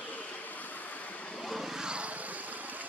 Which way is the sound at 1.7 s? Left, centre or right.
Right.